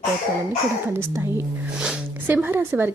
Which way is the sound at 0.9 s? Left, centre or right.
Right.